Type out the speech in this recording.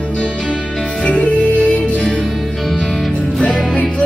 Feed you, and let me.